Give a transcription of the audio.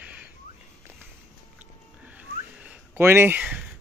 कोई नहीं।